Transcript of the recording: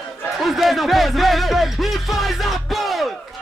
Os dois na pose, vem, vem. E faz a pose!